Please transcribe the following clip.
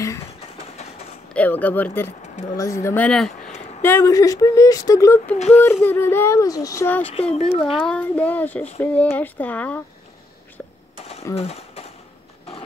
Evo ga border, dolazi do mene. Ne možeš mi ništa, glupi borderu, ne možeš, a što je bilo, a? Ne možeš mi ništa, a? Šta?